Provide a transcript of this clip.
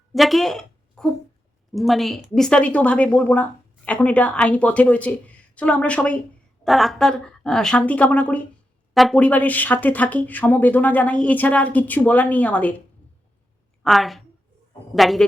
যাকে খুব মানে বিস্তারিতভাবে বলবো না, এখন এটা আইনি পথে রয়েছে। চলো আমরা সবাই তার আত্মার শান্তি কামনা করি, তার পরিবারের সাথে থাকি, সমবেদনা জানাই, এছাড়া আর কিচ্ছু বলার নেই আমাদের। আর দাঁড়িয়ে।